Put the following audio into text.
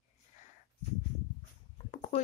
不过。